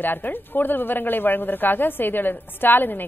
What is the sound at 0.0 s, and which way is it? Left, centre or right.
A woman's voice, left.